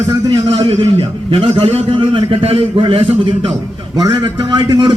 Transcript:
വികസനത്തിന് ഞങ്ങൾ ആരും എതിരില്ല. ഞങ്ങൾ കളിയാക്കാൻ നിങ്ങൾ മെനക്കെട്ടാൽ ലേശം ബുദ്ധിമുട്ടാവും. വളരെ വ്യക്തമായിട്ട് നിങ്ങളോട്.